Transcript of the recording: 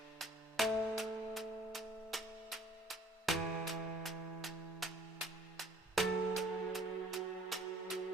(no speech)